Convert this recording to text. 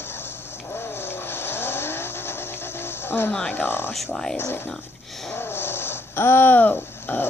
Oh my gosh, why is it not? Oh.